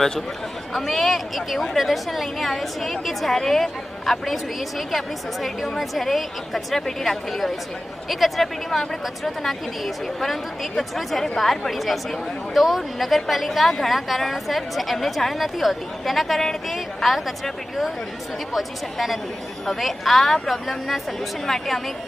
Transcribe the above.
છો? અમે એક એવું પ્રદર્શન લઈને આવે છીએ કે જ્યારે આપણે જોઈએ છીએ કે આપણી સોસાયટીઓમાં જ્યારે એક કચરાપેટી રાખેલી હોય છે, એ કચરાપેટીમાં આપણે કચરો તો નાખી દઈએ છીએ, પરંતુ તે કચરો જ્યારે બહાર પડી જાય છે તો નગરપાલિકા ઘણા કારણોસર એમને જાણ નથી હોતી, તેના કારણે તે આ કચરાપેટીઓ સુધી પહોંચી શકતા નથી. હવે આ પ્રોબ્લમના સોલ્યુશન માટે અમે